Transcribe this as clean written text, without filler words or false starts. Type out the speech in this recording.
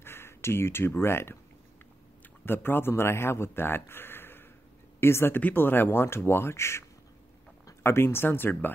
to YouTube Red. The problem that I have with that is that the people that I want to watch are being censored by.